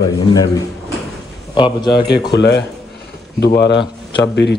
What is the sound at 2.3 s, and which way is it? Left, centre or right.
Speech, left.